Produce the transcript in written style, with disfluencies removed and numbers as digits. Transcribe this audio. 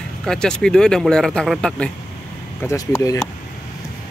Kaca speedo udah mulai retak-retak nih. Kaca speedonya.